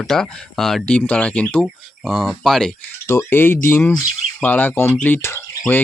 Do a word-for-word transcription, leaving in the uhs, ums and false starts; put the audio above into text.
ডিম তারা কিন্তু পাড়ে। তো এই ডিম পাড়া কমপ্লিট হয়ে।